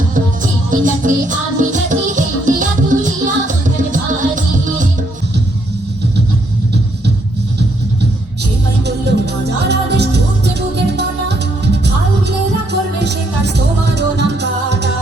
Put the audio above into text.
সেপাই নাচে আমি নাচি হেলিয়া দুলিয়া ওধান বাড়ি। সেপাই বলল, রাজার আদেশ খুব যে বুকের পাটা, খাল বিলেরা করবে সে কাজ, তোমারও নাম কাটা।